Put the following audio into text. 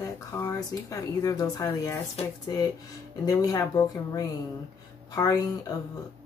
That card. So you can have either of those highly aspected. And then we have Broken Ring, parting of